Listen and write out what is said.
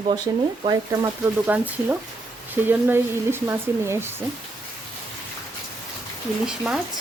বসেনি, কয়েকটা মাত্র দোকান ছিল, সেই জন্য এই ইলিশ মাছই নিয়ে এসছে। ইলিশ মাছ।